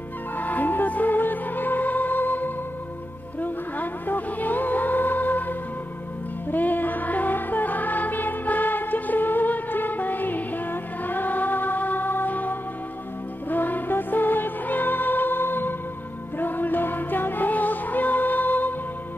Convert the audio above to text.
ខ្ញុំទទួលខ្ញុំ ទ្រង់អត់ទោសខ្ញុំ ព្រះដ៏ពិតមានព្រះជំរួជាបិតាខ្ញុំ ទ្រង់ទទួលខ្ញុំ ទ្រង់លុបចោលទោសខ្ញុំ។